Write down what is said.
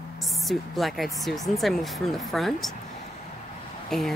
Black-Eyed Susans I moved from the front. And